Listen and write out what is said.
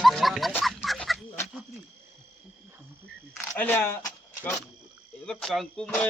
અલ્યા, એ તો કંકુમાં.